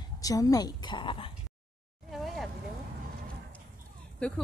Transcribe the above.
Jamaica. Look who